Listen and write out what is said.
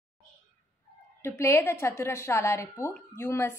To play the Chaturashra Alaripu, you must